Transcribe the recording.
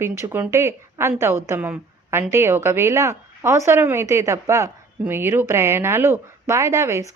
తప్పించుకుంటే అంత ఉత్తమం. అంటే ఒకవేళ అవసరమైతే తప్ప మీరు ప్రయాణాలు వాయిదా వేసుకో.